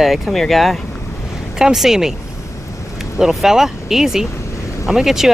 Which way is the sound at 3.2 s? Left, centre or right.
Centre.